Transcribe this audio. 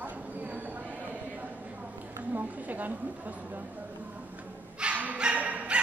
Ach, morgen krieg ich ja gar nicht mit, was du da.